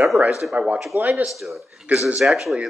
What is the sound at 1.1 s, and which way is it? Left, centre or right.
Speech, centre.